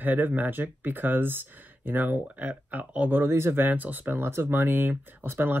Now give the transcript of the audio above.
Competitive Magic because, you know, I'll go to these events, I'll spend lots of money, I'll spend lots